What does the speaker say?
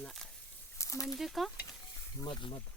म्हणजे का? मध मध.